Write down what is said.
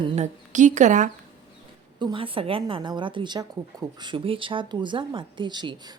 नक्की करा. तुम्हा सगळ्यांना नवरात्रीच्या खूप खूप शुभेच्छा. तुळजा मातेची.